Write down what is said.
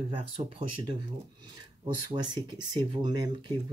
Verseau proche de vous, ou soit c'est vous-même qui.